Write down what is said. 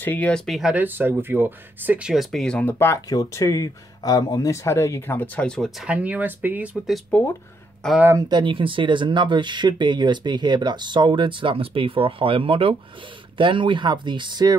Two USB headers, so with your 6 USBs on the back, your 2 on this header, you can have a total of 10 USBs with this board. Then you can see there's another, should be a USB here, but that's soldered, so that must be for a higher model. Then we have the